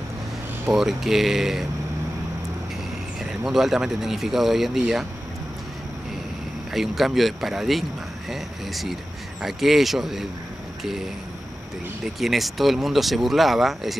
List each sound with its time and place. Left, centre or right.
0.7 s speech: centre
3.3 s speech: centre
6.7 s speech: centre
12.2 s speech: centre